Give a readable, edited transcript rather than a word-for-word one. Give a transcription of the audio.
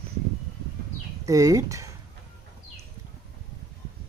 8.